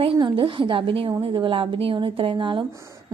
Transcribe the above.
പറയുന്നുണ്ട് ഇത് അഭിനയമാണ്, ഇതുപോലെ അഭിനയമാണ്, ഇത്രയും നാളും.